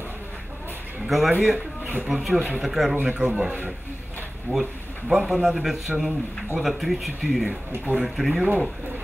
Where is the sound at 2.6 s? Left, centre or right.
Centre.